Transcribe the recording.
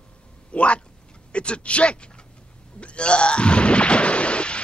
What? It's a chick!